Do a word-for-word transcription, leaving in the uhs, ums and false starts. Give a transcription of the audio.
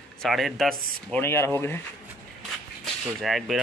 साढ़े दस पौने ग्यारह हो गए। तो जाए बेरा।